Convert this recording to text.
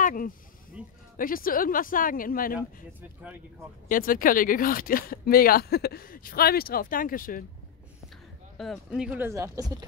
Sagen? Wie? Möchtest du irgendwas sagen in meinem... Ja, jetzt wird Curry gekocht. Jetzt wird Curry gekocht. Ja, mega. Ich freue mich drauf. Dankeschön. Nicola sagt, es wird